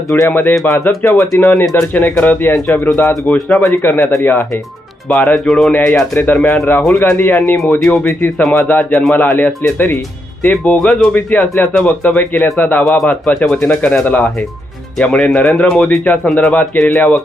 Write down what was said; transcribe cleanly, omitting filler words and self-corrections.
धुळ्यामध्ये भाजपच्या वतीनं निदर्शने करत यांच्या विरोधात घोषणाबाजी करण्यात आली आहे. भारत जोडो न्याय यात्रेदरम्यान राहुल गांधी यांनी मोदी ओबीसी समाजात जन्माला आले असले तरी ते बोगस ओबीसी असल्याचं वक्तव्य केल्याचा दावा भाजपाच्या वतीनं करण्यात आला आहे. यामुळे नरेंद्र मोदीच्या संदर्भात केलेल्या.